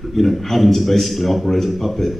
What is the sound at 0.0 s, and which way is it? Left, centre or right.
A man's voice, centre.